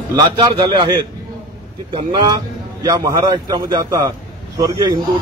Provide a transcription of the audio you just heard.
लाचार झाले आहेत की त्यांना या महाराष्ट्रामध्ये आता स्वर्गीय हिंदू.